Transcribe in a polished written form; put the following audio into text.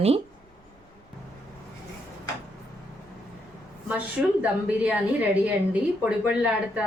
Mushroom dum biryani ready అండి. పొడి పొడిలాడుతా.